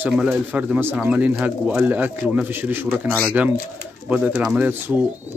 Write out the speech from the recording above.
لما الاقي الفرد مثلا عمال ينهج وقل اكل ونافش ريش وراكن على جنب، وبدات العملية تسوء.